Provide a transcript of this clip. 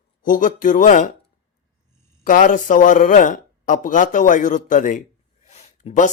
ಹೋಗುತ್ತಿರುವ car ಸವಾರರ ಅಪಘಾತವಾಗಿರುತ್ತದೆ. Bus.